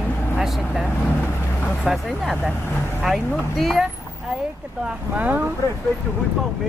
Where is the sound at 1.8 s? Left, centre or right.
Centre.